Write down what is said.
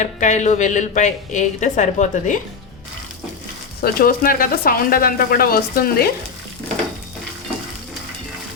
మిరపకాయలు వెల్లుల్లిపాయ వేగితే సరిపోతుంది. సో చూస్తున్నారు కదా, సౌండ్ అదంతా కూడా వస్తుంది.